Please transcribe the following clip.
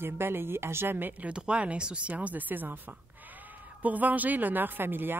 Vient balayer à jamais le droit à l'insouciance de ses enfants. Pour venger l'honneur familial,